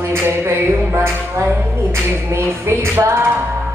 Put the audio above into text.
Baby, you my flame, you give me fever.